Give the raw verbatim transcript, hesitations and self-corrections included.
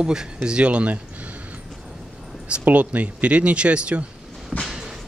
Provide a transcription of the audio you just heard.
Обувь сделаны с плотной передней частью.